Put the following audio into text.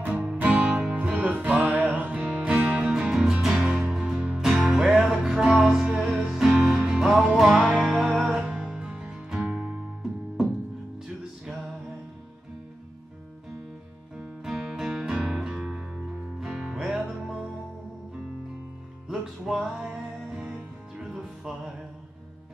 through the fire, where the crosses are wired to the sky, where the moon looks white through the fire.